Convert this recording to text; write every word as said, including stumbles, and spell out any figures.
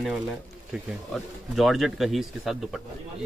आने वाला है। ठीक है। और जॉर्जेट का ही इसके साथ दुपट्टा।